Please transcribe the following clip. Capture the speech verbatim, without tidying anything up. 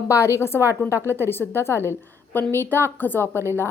बारीक असं वाटून टाकलं तरीसुद्धा चालेल, पण मी इथं अख्खंच वापरलेलं आहे.